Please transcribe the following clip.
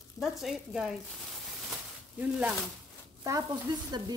That's it, guys. Yun lang. Tapos, this is the